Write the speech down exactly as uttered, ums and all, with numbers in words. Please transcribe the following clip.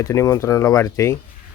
নিমন্ত্রণ হলো বাড়িতেই।